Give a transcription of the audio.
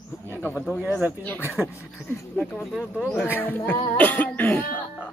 Kapatog ya sa pisok. Nakapatog.